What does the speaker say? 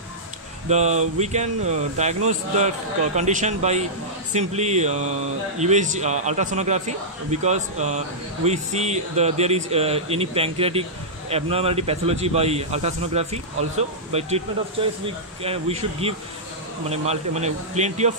We can diagnose the condition by simply USG, ultrasonography, because we see there is any pancreatic abnormality pathology by ultrasonography. Also, by treatment of choice, we should give plenty of